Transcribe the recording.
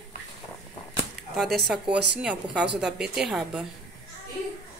Tá dessa cor assim, ó, por causa da beterraba.